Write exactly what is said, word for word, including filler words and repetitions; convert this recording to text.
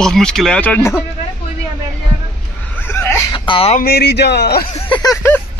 बहुत मुश्किल है चढ़ना। कोई भी यहाँ बैठ जाएगा। आ मेरी जान।